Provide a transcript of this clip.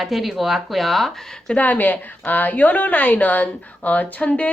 데리고 왔고요. 그 다음에 요런 아이는 천대.